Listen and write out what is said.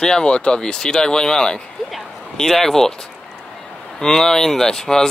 Milyen volt a víz? Hideg vagy meleg? Hideg. Hideg volt? Na mindegy, az.